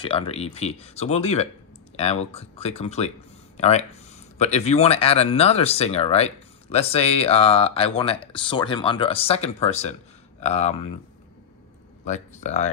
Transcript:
Under EP. So we'll leave it and we'll click complete. All right. But if you want to add another singer, right? Let's say I want to sort him under a second person. Like I